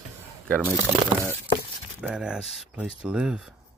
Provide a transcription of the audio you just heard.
Gotta make some badass place to live.